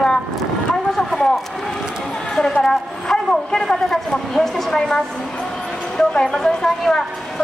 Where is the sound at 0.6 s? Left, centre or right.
Centre.